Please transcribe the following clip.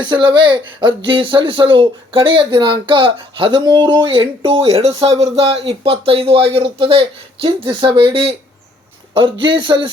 ಸಲ್ಲಿಸಲವೇ? ಅರ್ಜಿ ಸಲ್ಲಿಸಲು ಕಡೆಯ ದಿನಾಂಕ 13-8-2025 ಆಗಿರುತ್ತದೆ. ಚಿಂತಿಸಬೇಡಿ. ಅರ್ಜಿ.